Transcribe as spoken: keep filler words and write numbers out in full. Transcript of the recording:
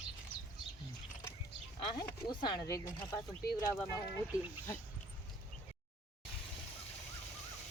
આ હે ઉસાણ રેગું, હા, પાછું પીવરાવવામાં હું ઉતી.